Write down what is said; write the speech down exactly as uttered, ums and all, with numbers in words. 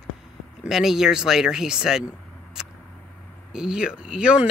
Many years later, he said, you, you'll